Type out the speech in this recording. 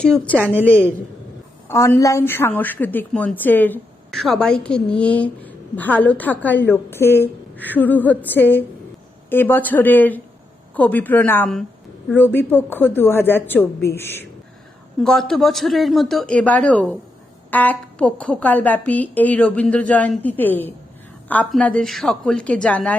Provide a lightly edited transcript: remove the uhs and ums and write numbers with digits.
YouTube চ্যানেলের online সাংস্কৃতিক মঞ্চের সবাইকে নিয়ে ভালো থাকার লক্ষ্যে শুরু হচ্ছে এবছরের কবি প্রণাম রবিপক্ষ 2024। গত বছরের মতো এবারও এক পক্ষকালব্যাপী এই রবীন্দ্র জয়ন্তীতে আপনাদের সকলকে জানাই।